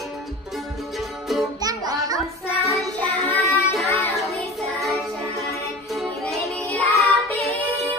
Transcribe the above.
You are my sunshine, my only sunshine. You make me happy.